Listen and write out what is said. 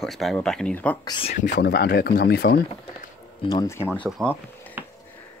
Put Spyro back in his box before another advert comes on my phone. None came on so far.